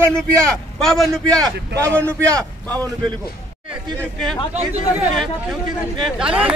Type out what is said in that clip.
52 रुपया, 52 रुपया, 52 रुपया, 52 रुपया लिखो। 33 रुपये, 33 रुपये, 34 रुपये।